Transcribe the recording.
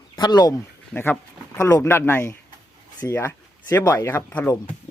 พัดลมนะครับ พัดลมด้านใน เสียบ่อยนะครับ พัดลม